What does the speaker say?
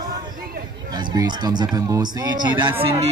As Breeze comes up and bowls to Ichi, that's indeed.